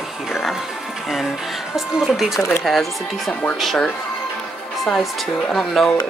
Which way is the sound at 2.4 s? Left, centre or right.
Left.